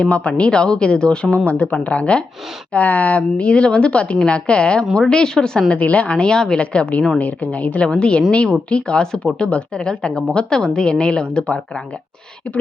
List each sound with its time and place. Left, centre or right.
0.0 s a woman's voice: left
5.7 s a woman's voice: left